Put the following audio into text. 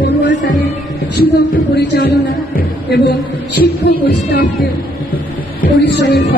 বড়ুয়া স্যারের সুদক্ষ পরিচালনা এবং শিক্ষক ও স্টাফদের পরিশ্রমের।